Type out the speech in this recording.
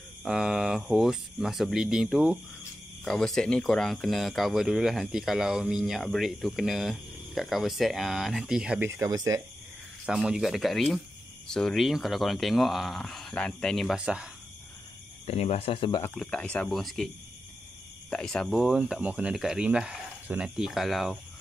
Hose masa bleeding tu, cover set ni korang kena cover dulu lah. Nanti kalau minyak brake tu kena kat cover set, nanti habis cover set. Sama juga dekat rim. So rim kalau korang tengok, lantai ni basah. Lantai ni basah sebab aku letak air sabun sikit. Letak air sabun, tak mau kena dekat rim lah. So nanti kalau